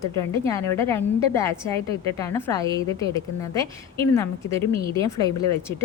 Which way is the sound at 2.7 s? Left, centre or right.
Centre.